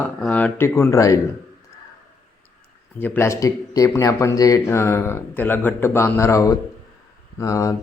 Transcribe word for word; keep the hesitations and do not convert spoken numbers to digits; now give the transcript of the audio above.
टिकून राहील. जे प्लॅस्टिक टेपने आपण जे त्याला घट्ट बांधणार आहोत.